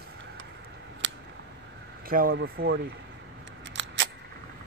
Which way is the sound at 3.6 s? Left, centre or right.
Right.